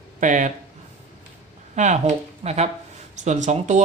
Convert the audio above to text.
8 5 6 นะครับ ส่วน 2 ตัว